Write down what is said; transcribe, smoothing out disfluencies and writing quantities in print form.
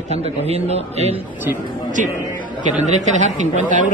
Están recogiendo el chip, que tendréis que dejar 50 euros.